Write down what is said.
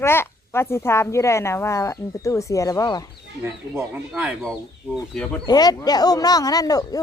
และว่าสิถามอยู่ได้นะว่าประตูเสียแล้วบ่วะ เนี่ยกูบอกน้ำอ้ายบอกกูเสียบ่ เฮ็ดอย่าอุ้มน้องอันนั้นลูก.